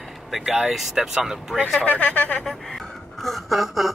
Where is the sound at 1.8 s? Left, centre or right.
Left.